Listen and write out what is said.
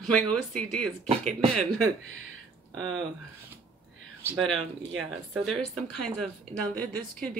My OCD is kicking in. Oh, but yeah, so there is some kinds of, now this could